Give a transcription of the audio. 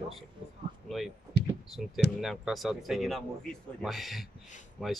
Noi ne-am clasat mai.